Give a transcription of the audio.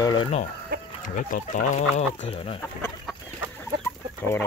Lawv noj, lawv tos tos kawg lawm na. Koj.